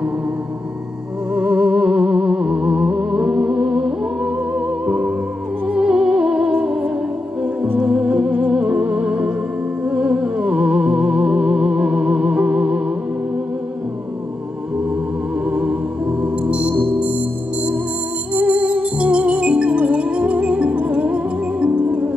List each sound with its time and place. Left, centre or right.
1.3 s music: right
8.7 s music: right
9.0 s music: right
15.4 s music: right